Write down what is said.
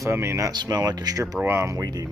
Of me and not smell like a stripper while I'm weed eating.